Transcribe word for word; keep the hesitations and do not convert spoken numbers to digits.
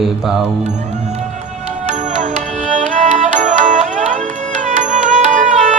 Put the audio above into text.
বাউল।